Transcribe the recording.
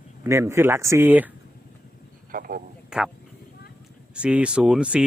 เน้นขึ้นหลักสี่ ครับผม ครับ 40 4